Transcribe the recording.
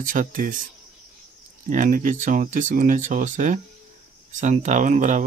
36, यानी कि 34 गुने 6 से 57 बराबर।